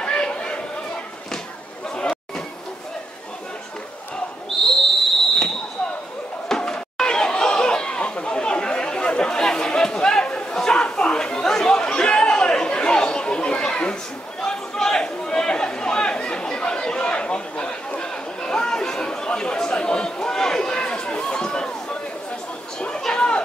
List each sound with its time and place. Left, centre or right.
0.0 s chatter: centre
1.9 s chatter: centre
6.5 s a sound: centre
7.0 s chatter: centre
14.4 s a sound: centre
22.8 s chatter: centre